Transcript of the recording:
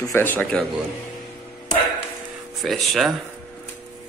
Deixa eu fechar aqui agora. Fechar.